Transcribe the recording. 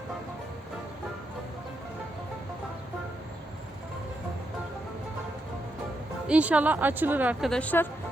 İnşallah açılır arkadaşlar.